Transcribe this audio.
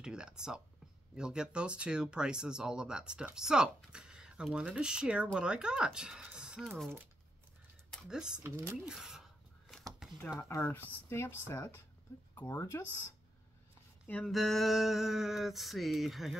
Do that. So you'll get those two prices, all of that stuff. So I wanted to share what I got. So this leaf, our stamp set, gorgeous. And the, let's see, I